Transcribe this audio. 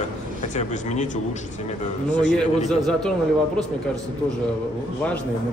Хотели бы изменить, улучшить, я имею в виду. Ну, вот затронули вопрос, мне кажется, тоже важный. Мы